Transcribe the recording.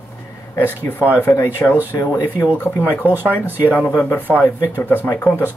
SQ5 NHL. So if you will copy my call sign, Sierra November 5 Victor, that's my contest